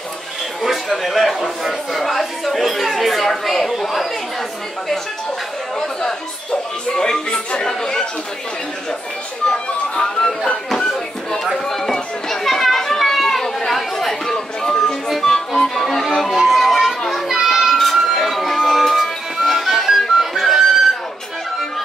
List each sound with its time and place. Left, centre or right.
0.6 s a man's voice: centre
6.9 s speech: centre
9.9 s speech: left
11.5 s children playing: centre
15.0 s music: centre
16.2 s children playing: centre
17.4 s children playing: centre
17.9 s music: centre